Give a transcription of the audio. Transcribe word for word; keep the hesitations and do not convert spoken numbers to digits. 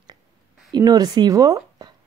இன்னொரு சிஓ.